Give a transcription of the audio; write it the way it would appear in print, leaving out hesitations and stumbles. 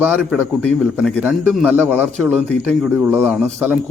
ബാറി പിടക്കുട്ടിയും വിൽപ്പനയ്ക്ക്. രണ്ടും നല്ല വളർച്ചയുള്ളതും തീറ്റയും കൂടിയുള്ളതാണ്. സ്ഥലം.